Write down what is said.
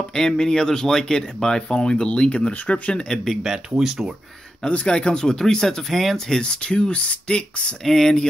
And many others like it by following the link in the description at Big Bad Toy Store. Now this guy comes with three sets of hands, his two sticks, and he